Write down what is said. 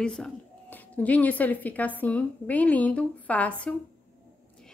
Então, de início ele fica assim, bem lindo, fácil.